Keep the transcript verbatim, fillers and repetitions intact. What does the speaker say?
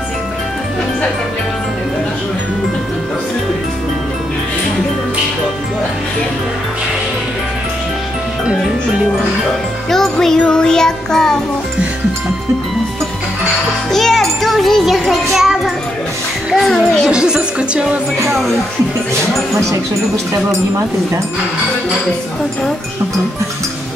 Це проблема за ними, да? Люблю. Люблю я каву. Я дуже захотіла кави. Я вже заскучала за кавою. Маша, якщо любиш, треба обніматись, да? Ага. Ага.